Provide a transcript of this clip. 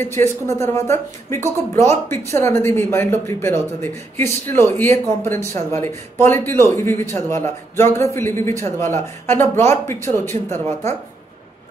చేసుకున్న తర్వాత మీకు ఒక బ్రాడ్ పిక్చర్ అనేది మీ మైండ్లో ప్రిపేర్ అవుతుంది. హిస్టరీలో ఏ కాంపనెంట్స్ చదవాలి, పాలిటీలో ఇవి ఇవి చదవాలా, జాగ్రఫీలో ఇవి ఇవి చదవాలా అన్న బ్రాడ్ పిక్చర్ వచ్చిన తర్వాత.